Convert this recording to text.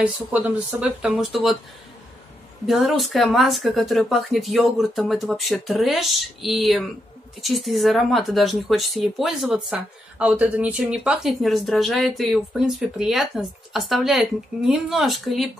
С уходом за собой, потому что вот белорусская маска, которая пахнет йогуртом, это вообще трэш, и чисто из аромата даже не хочется ей пользоваться, а вот это ничем не пахнет, не раздражает и, в принципе, приятно, оставляет немножко липкую.